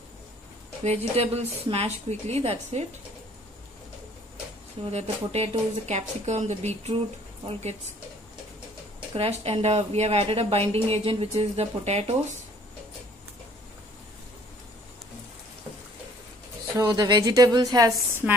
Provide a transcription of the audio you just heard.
Vegetables smash quickly, that's it. So that the potatoes, the capsicum, the beetroot all gets crushed, and we have added a binding agent, which is the potatoes. So the vegetables has smashed.